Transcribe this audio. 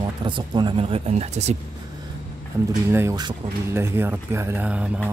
وترزقنا من غير أن نحتسب. الحمد لله والشكر لله يا ربي على ما.